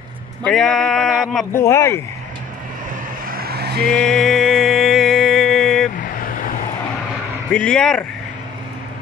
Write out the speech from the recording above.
Kaya mabuhay si Villar.